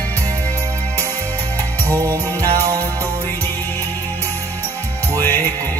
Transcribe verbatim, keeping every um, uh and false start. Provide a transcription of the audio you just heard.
Hôm nào tôi đi quê cũ.